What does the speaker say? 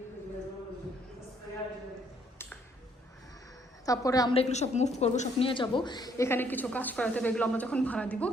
তারপরে আমরা এগুলো সব মুভ করবো, সব নিয়ে যাব। এখানে কিছু কাজ করাতে হবে, এগুলো আমরা যখন ভাড়া দিব।